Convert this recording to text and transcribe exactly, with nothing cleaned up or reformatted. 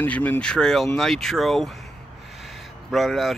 Benjamin Trail Nitro. Brought it out.